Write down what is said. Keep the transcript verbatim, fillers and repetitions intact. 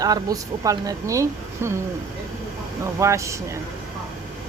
Arbuz w upalne dni? Hmm. No właśnie.